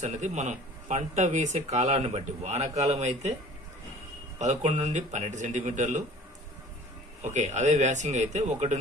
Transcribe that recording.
అనేది మనం పంట వేసే కాలాన్ని బట్టి వానాకాలం అయితే 11 నుండి 12 సెంటీమీటర్లు, ఓకే, అదే వ్యాసింగ్ అయితే 1.